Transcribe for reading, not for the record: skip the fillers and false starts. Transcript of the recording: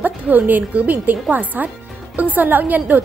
Bất thường nên cứ bình tĩnh quan sát. Ưng Sơn lão nhân đột.